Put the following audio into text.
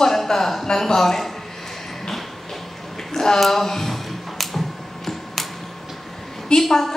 ಅಂತ ನನ್ನ ಭಾವನೆ. ಈ ಪಾತ್ರ.